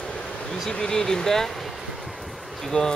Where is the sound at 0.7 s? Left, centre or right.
Centre.